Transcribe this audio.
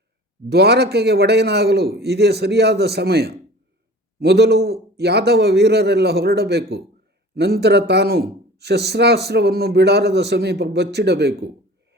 ದ್ವಾರಕೆಗೆ ಒಡೆಯನಾಗಲು ಇದೇ ಸರಿಯಾದ ಸಮಯ. ಮೊದಲು ಯಾದವ ವೀರರೆಲ್ಲ ಹೊರಡಬೇಕು. ನಂತರ ತಾನು ಶಸ್ತ್ರಾಸ್ತ್ರವನ್ನು ಬಿಡಾರದ ಸಮೀಪ ಬಚ್ಚಿಡಬೇಕು.